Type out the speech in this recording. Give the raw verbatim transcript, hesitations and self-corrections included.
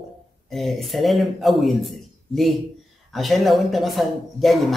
آه، السلالم أو ينزل. ليه؟ عشان لو انت مثلا جاي.